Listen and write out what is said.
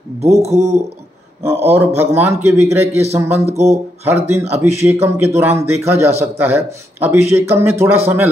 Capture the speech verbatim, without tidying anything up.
भूख और भगवान के विग्रह के संबंध को हर दिन अभिषेकम के दौरान देखा जा सकता है। अभिषेकम में थोड़ा समय।